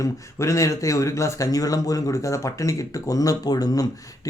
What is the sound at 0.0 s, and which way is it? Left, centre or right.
A man's voice, left.